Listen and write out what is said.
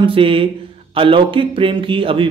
से अलौकिक प्रेम की।